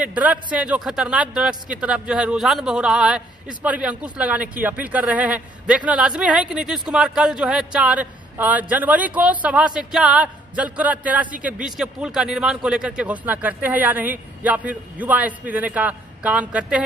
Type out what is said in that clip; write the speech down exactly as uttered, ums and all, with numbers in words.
Drugs हैं, जो खतरनाक ड्रग्स की तरफ जो है रुझान हो रहा है, इस पर भी अंकुश लगाने की अपील कर रहे हैं। देखना लाजमी है कि नीतीश कुमार कल जो है चार जनवरी को सभा से क्या जलकुरा तेरासी के बीच के पुल का निर्माण को लेकर के घोषणा करते हैं या नहीं, या फिर युवा एसपी देने का काम करते हैं।